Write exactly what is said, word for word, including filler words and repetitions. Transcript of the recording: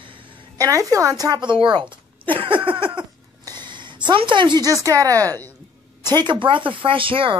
And I feel on top of the world. Sometimes you just gotta take a breath of fresh air.